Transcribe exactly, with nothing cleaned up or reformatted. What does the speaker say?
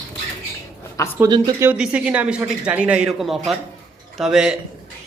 আজ পর্যন্ত কেউ দিছে কিনা আমি সঠিক জানি না এরকম অফার, তবে।